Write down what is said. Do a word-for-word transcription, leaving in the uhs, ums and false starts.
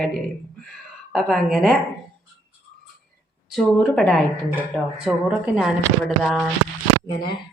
അപ്പം അങ്ങനെ ചോറ് ഇവിടെ ആയിട്ടുണ്ട് കേട്ടോ. ചോറൊക്കെ ഞാനിപ്പോൾ ഇവിടെ ഇതാ ഇങ്ങനെ.